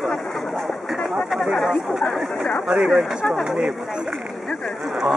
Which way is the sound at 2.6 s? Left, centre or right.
Right.